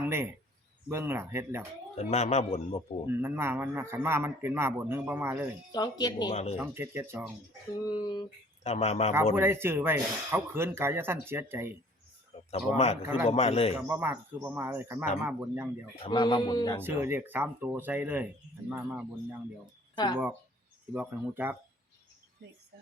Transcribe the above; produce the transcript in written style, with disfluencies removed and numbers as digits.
เด้เบิ่งล่ะเฮ็ดแล้ว มันมามาบนบ่ปู่ มันมาขันมามันเป็นมาบนนึงบ่มาเลย 27นี่ บ่มาเลย 2772 อืม ถ้ามามาบน ถ้าผู้ใดซื้อไว้เขาเขินกายท่านเสียใจ ถ้าบ่มาก็คือบ่มาเลย ก็บ่มาก็คือบ่มาเลยขันมามาบนอย่างเดียว ถ้ามามาบนอย่างเดียว ซื้อเลขสามตัวใส่เลยขันมามาบนอย่างเดียว ค่ะ สิบอกให้ฮู้จัก